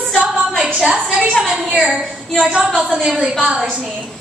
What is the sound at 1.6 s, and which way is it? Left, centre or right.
A woman's voice, right.